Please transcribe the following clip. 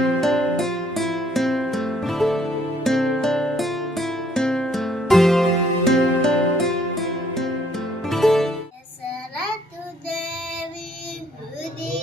Ratu Dewi Budi.